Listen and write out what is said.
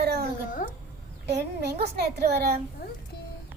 உனக்கு 10 மேங்கோஸ் நான் எடுத்துட்டு வரேன். ஓகே.